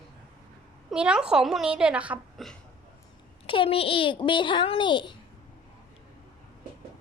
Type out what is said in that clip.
มีทั้งของพวกนี้ด้วยนะครับ เคมีอีก มีทั้งนี่